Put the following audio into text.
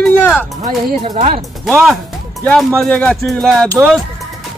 नहीं है? हाँ यही है सरदार। वाह क्या मजे का चीज लाया दोस्त।